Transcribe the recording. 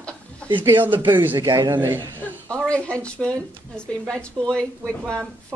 He's been on the booze again, hasn't he? R.A. Henchman has been Red Boy, Wigwam,